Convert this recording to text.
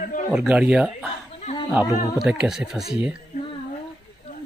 और गाड़ियाँ आप लोगों को पता है कैसे फंसी है।